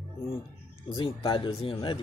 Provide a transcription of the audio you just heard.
Os entalhozinhos, né? De